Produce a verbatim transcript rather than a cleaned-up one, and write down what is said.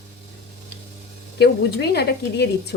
কেউ বুঝবেই না এটা কী দিয়ে দিচ্ছ।